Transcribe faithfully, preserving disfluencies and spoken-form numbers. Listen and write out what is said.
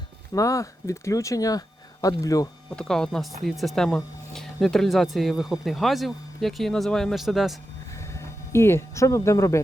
На відключення AdBlue. Отака от у нас стоїть система нейтралізації вихлопних газів, як її називає Mercedes. І що ми будемо робити?